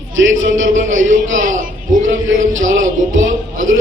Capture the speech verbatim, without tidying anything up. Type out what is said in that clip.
జయంతి సందర్భంగా ఈ యొక్క ప్రోగ్రాం చేయడం చాలా గొప్ప అదృష్టం.